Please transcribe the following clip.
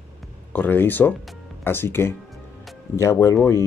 corredizo, así que ya vuelvo y